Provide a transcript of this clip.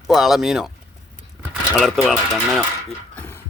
വാള മീനോ വളർത്തു വാള കണ്ണനോ.